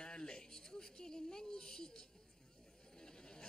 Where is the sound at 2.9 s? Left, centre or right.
Left.